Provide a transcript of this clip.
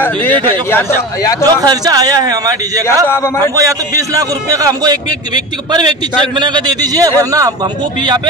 Rate है, या तो जो खर्चा आया है हमारे डीजे का, तो आप हमारे हमको या तो 20 लाख रुपए का हमको एक व्यक्ति पर व्यक्ति चेक बना कर दे दीजिए, वरना हमको भी यहाँ पे।